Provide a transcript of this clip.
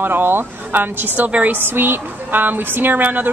At all. She's still very sweet. We've seen her around other